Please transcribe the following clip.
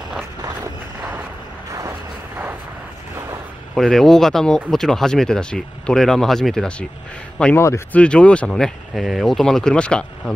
これで大型ももちろん初めてだし、トレーラーも初めてだし、まあ、今まで普通乗用車のね、オートマの車しか、